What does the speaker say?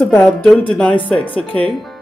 About don't deny sex, okay?